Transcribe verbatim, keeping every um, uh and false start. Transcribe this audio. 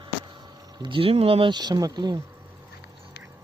Gireyim mi lan, ben şişirmekliyim.